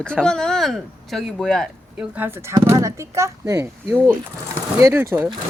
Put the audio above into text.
그거는 저기 뭐야, 여기 가서 자구 하나 뛸까? 네, 요 얘를 줘요.